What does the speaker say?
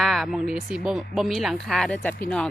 หม่องนี้สิบ่มีหลังคาเด้อจ้ะพี่น้อง